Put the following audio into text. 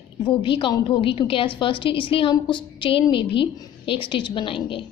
वो भी काउंट होगी क्योंकि as first stitch, इसलिए हम उस चेन में भी एक स्टिच बनाएंगे।